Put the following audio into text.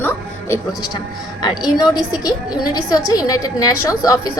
এই প্রতিষ্ঠান। আর ইউএনওডিসি কি? ইউএনওডিসি হচ্ছে United Nations office.